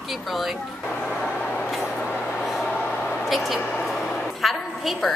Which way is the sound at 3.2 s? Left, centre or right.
Centre.